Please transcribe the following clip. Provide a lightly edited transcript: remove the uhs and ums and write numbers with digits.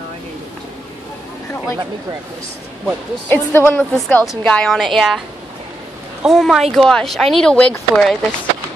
I hate it. I don't like. Let me grab this. What, this one? It's the one with the skeleton guy on it, yeah. Oh my gosh, I need a wig for it. This.